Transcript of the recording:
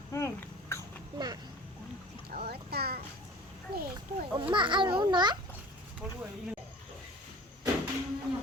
Mà lub no.